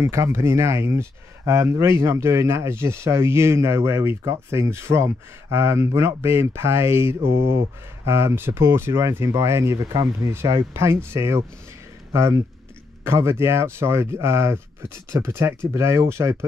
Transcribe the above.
Company names. The reason I'm doing that is just so you know where we've got things from. We're not being paid or supported or anything by any of the companies. So Paintsil covered the outside to protect it, but they also put